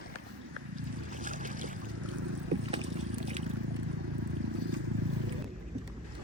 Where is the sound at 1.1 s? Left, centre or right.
Centre.